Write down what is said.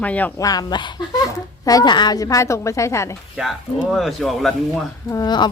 มาหยอกลามไป ใช่ชะเอาสิพายตกไปใช่ชาเลย จะโอ้ยสิออกลัดงัว เออเอา